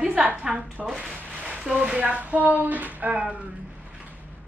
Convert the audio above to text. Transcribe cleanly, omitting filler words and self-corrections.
These are tank tops. So they are called